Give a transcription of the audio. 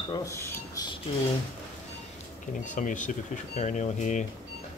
Across, still getting some of your superficial perineal here.